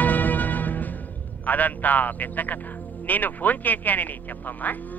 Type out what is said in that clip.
అదంతా పెద్ద కథ. నేను ఫోన్ చేశానని చెప్పమ్మా.